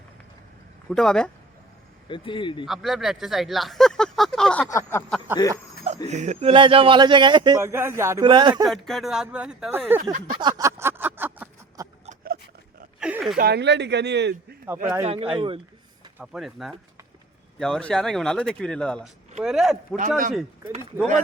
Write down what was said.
कुठं बाब्या? आपल्या फ्लॅटच्या साईडला. तुला याच्या बोलायचे काय? बघा. कटकट रात अशी त्याला येतील. चांगल्या ठिकाणी आहेत. आपण ऐक, ऐक. चांगला बोल. आपण आहेत ना, या वर्षी आणा घेऊन आलो देखवीला झाला. परत. पुढच्या वर्षी. कधीच नाही. दोघं.